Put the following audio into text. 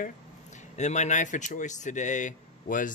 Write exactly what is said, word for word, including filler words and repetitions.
And then my knife of choice today was